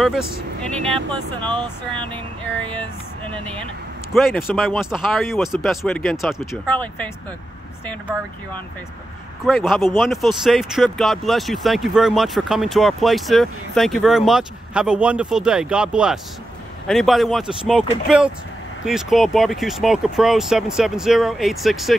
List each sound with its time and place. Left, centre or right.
0.7 s speech: centre
4.1 s speech: centre
9.5 s speech: centre